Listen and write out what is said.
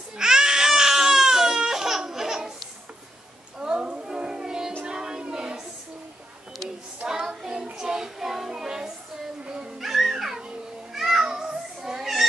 Over in our nest, we stop and take a rest, and then we'll hear.